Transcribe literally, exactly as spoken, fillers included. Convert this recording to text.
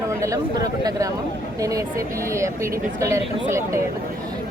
మండలం, బుర్రకుంట గ్రామం. నేను S A P P D physical director select అయ్యాను.